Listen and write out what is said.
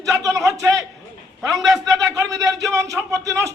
নির্যাতন হচ্ছে, কংগ্রেস নেতা কর্মীদের জীবন সম্পত্তি নষ্ট।